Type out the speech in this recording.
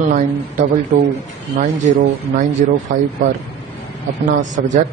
92290 905 पर अपना सब्जेक्ट।